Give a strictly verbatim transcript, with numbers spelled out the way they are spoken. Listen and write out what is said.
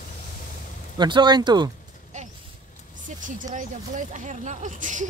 Ban sok itu. Eh, siap hijrah aja boleh akhirnya.